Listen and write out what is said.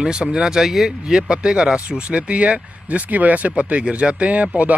नहीं समझना चाहिए। ये पत्ते का रस चूस लेती है, जिसकी वजह से पत्ते गिर जाते हैं, पौधा।